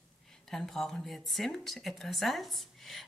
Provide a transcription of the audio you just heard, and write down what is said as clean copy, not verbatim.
Dann brauchen wir Zimt, etwas Salz.